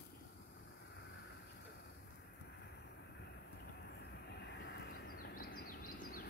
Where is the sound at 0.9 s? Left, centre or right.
Left.